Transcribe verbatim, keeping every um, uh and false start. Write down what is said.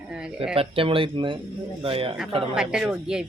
പറ്റ നമ്മളിരുന്ന് ഇതായ. അപ്പോൾ പറ്റ രോഗിയായി.